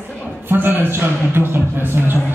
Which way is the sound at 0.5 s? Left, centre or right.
Right.